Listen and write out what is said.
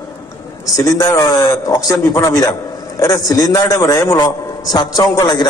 Cylinder, oxygen bipénam idak. Édé cylinder dém rémílo 700 ko lagidak.